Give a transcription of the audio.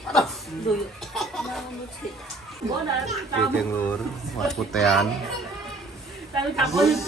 Iki, Lur, wak putean.